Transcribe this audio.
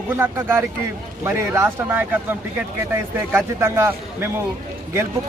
సుగుణక్క గారికి మరి రాష్ట్ర నాయకత్వం టికెట్ కేటాయిస్తే ఖచ్చితంగా మేము గెలుపు.